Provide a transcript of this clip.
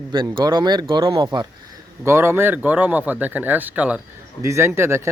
জিতবেন। গরমের গরম অফার, গরমের গরম অফার। দেখেন অ্যাশ কালার ডিজাইনটা দেখেন।